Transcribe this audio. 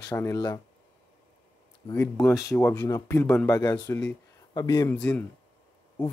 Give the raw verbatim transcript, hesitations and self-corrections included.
Chanèl la. Ret branche, w ap jwenn anpil bann bagay sou li. Pa bliye m di n.